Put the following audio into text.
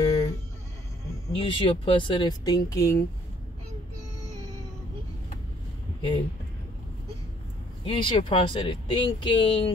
Use your positive thinking. Okay. Use your positive thinking.